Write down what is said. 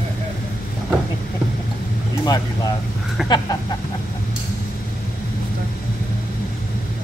You might be live.